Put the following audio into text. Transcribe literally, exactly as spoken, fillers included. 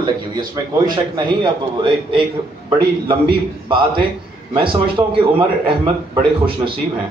लगी हुई है, इसमें कोई शक नहीं। अब एक, एक बड़ी लंबी बात है। मैं समझता हूँ कि उमर अहमद बड़े खुशनसीब हैं।